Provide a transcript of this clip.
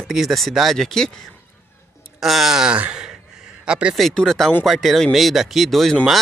Matriz da cidade aqui. A prefeitura tá um quarteirão e meio daqui, dois no máximo.